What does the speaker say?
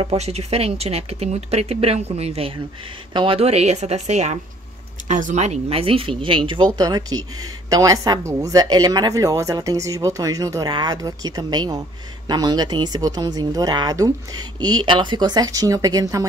Proposta diferente, né? Porque tem muito preto e branco no inverno. Então, eu adorei essa da C&A azul marinho. Mas enfim, gente, voltando aqui. Então, essa blusa, ela é maravilhosa. Ela tem esses botões no dourado aqui também, ó. Na manga tem esse botãozinho dourado. E ela ficou certinho, eu peguei no tamanho